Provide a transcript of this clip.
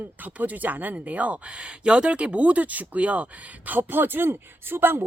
덮어주지 않았는데요. 8개 모두 죽고요. 덮어준 수박.